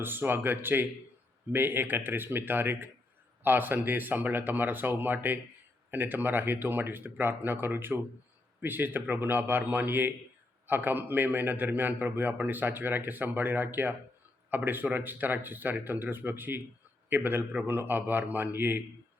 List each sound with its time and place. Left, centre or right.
0.0 s a man's voice: right